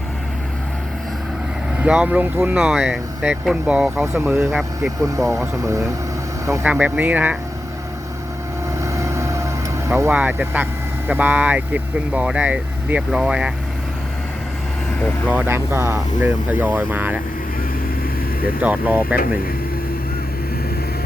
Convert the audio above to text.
ยอมลงทุนหน่อย แต่ก้นบ่อเขาเสมอครับ เก็บก้นบ่อเขาเสมอ ต้องทำแบบนี้นะฮะ เขาว่าจะตักสบายเก็บก้นบ่อได้เรียบร้อยฮะ หกล้อดำก็เริ่มทยอยมาแล้ว เดี๋ยวจอดรอแป๊บหนึ่ง